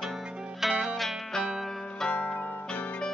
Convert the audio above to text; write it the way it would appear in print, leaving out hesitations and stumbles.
(no speech)